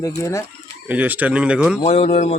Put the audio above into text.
দেখিয়ে নে। এই যে স্ট্যান্ডিং দেখুন। ময়ূরের।